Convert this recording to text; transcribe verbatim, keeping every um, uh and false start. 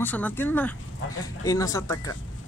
A una tienda y nos ataca.